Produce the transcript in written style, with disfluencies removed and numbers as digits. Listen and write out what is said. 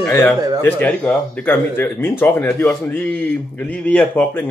Ja, ja, det skal de gøre. Det gør mine tårkanaler, de er også sådan lige, jeg er lige ved at poble.